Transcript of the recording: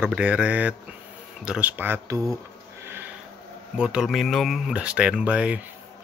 Berderet, terus sepatu, botol minum udah standby.